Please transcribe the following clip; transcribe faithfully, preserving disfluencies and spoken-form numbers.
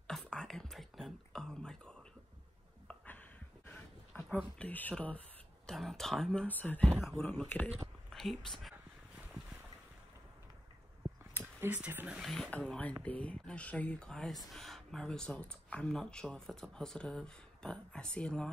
If I am pregnant, oh my god. I probably should have done a timer so that I wouldn't look at it heaps. There's definitely a line there. I'm gonna show you guys my results. I'm not sure if it's a positive, but I see a line.